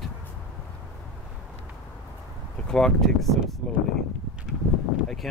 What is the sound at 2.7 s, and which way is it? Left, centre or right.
Speech, centre.